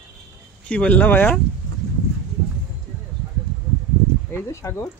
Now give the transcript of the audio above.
কি বললা ভাইয়া? এই যে সাগর।